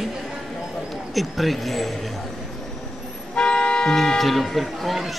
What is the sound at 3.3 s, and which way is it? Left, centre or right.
Toot, centre.